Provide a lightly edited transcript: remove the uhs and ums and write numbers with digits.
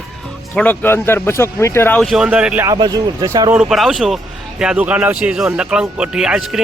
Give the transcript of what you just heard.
થોડોક અંદર 200 મીટર આવશો અંદર એટલે આ બાજુ જસા રોડ ઉપર આવશો ત્યાં દુકાન આવશે. જો નકળંગ કોઠી આઈસ્ક્રીમ.